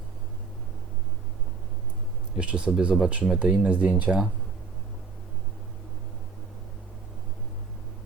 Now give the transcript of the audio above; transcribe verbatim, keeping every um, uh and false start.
Jeszcze sobie zobaczymy te inne zdjęcia.